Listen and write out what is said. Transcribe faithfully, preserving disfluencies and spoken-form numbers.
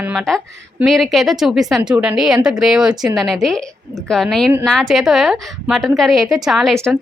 అనమాట. మీకైతే చూపిస్తాను చూడండి ఎంత గ్రేవీ వచ్చింది అనేది. నేను నా చేత మటన్ కర్రీ అయితే చాలా ఇష్టం.